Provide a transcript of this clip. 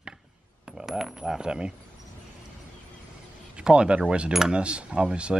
Well, that laughed at me. There's probably better ways of doing this, obviously.